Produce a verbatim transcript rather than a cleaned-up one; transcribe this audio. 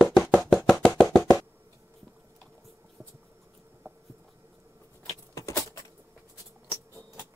(no speech)